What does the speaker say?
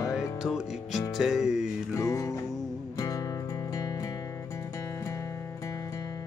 と生きている。